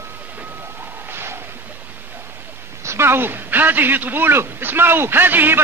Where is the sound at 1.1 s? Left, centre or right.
Right.